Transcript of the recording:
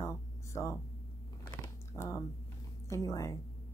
So, anyway.